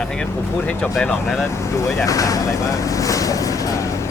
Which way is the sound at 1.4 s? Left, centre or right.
Left.